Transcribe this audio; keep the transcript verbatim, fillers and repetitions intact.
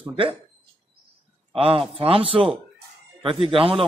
చేసుకుంటే ఆ ఫామ్స్ ప్రతి గ్రామంలో.